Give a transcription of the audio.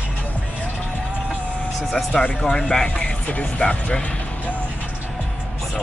Since I started going back to this doctor. So.